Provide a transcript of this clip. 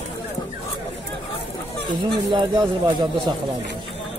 Uzun illərdir Azərbaycanda saxlanılır.